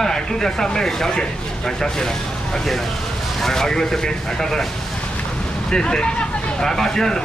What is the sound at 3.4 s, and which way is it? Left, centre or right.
Speech, centre.